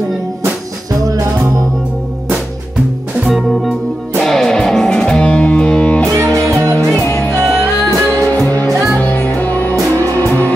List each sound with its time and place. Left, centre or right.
3.3 s music: centre; by 6.3 s left
7.6 s music: left